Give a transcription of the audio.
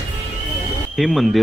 हे मंदिर.